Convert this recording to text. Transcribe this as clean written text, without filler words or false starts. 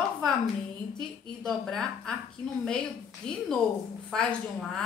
Novamente e dobrar aqui no meio de novo. Faz de um lado.